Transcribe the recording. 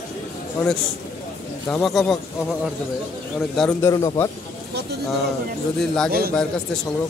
অনেক ধামাকা অফার দেবে, অনেক দারুণ দারুণ অফার। যদি লাগে ভাইয়ের কাছ থেকে সংগ্রহ।